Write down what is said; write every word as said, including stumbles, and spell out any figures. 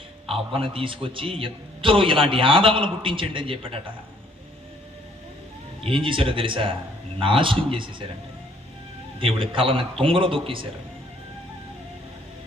అవ్వను తీసుకొచ్చి ఇద్దరు ఇలాంటి ఆదామును పుట్టించండి అని చెప్పాడట. ఏం చేశారో తెలుసా? నాశనం చేసేసారంట. దేవుడి కళను తుంగలో దొక్కేశారు.